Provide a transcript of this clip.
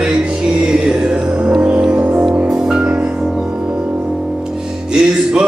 Here is.